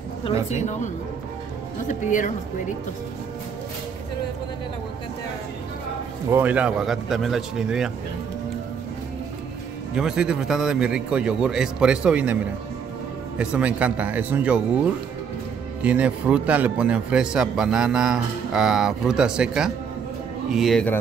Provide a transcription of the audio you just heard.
Pero sí, no se pidieron los cueritos. Se le voy a ponerle el aguacate a... Oh, mira, aguacate también la chilindrina. Yo me estoy disfrutando de mi rico yogur. Es por esto vine, mira. Esto me encanta. Es un yogur. Tiene fruta, le ponen fresa, banana, fruta seca y.